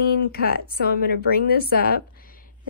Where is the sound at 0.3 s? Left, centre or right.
Left.